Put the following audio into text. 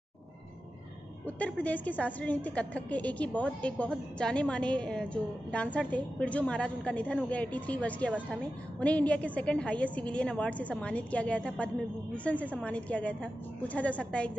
उत्तर प्रदेश के शास्त्रीय नृत्य कथक के एक बहुत जाने माने जो डांसर थे बिरजू महाराज, उनका निधन हो गया 83 वर्ष की अवस्था में। उन्हें इंडिया के second highest civilian award से सम्मानित किया गया था, पद्म विभूषण से सम्मानित किया गया था। पूछा जा सकता है।